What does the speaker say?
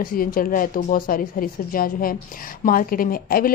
Season चल रहा है तो बहुत सारी हरी सब्जियां जो है मार्केट में अवेलेबल।